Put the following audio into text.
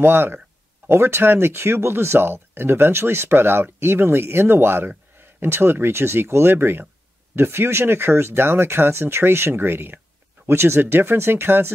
Water. Over time, the cube will dissolve and eventually spread out evenly in the water until it reaches equilibrium. Diffusion occurs down a concentration gradient, which is a difference in concentration.